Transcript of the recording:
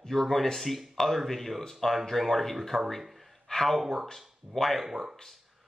You're going to see other videos on Drainwater heat recovery, how it works, why it works.